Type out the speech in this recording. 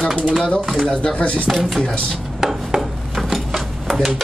Acumulado en las dos resistencias del